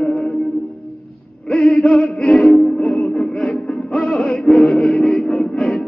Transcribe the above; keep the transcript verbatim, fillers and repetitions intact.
Friedericus Rex, bei König und Knecht.